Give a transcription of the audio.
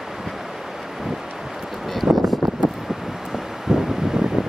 这边也开始。